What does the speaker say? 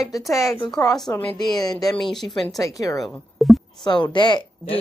The tag across them, and then that means she finna take care of them. So that.